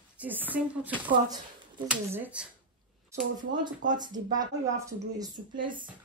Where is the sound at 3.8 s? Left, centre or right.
Right.